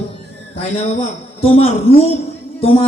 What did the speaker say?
তাই না বাবা? তোমার রূপ, তোমার।